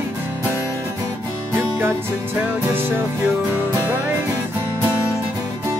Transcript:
You've got to tell yourself you're right.